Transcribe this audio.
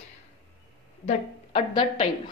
That at that time.